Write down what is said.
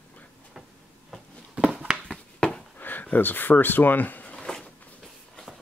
That's the first one.